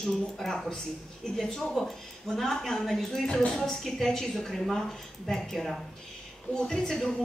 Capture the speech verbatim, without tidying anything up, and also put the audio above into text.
Ракурсі. І для цього вона аналізує філософські течії, зокрема Беккера. У тридцять другому.